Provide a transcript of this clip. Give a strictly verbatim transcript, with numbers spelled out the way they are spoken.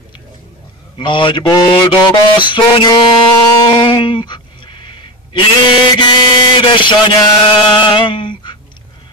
Nagy boldog asszonyunk, ég édesanyánk,